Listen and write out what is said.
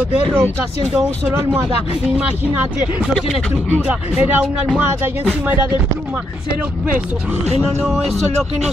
De roca haciendo un solo almohada. Imagínate, no tiene estructura. Era una almohada y encima era de pluma. Cero peso. No, no, eso es lo que no.